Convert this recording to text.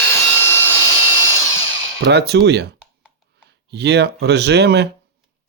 Працює. Є режими.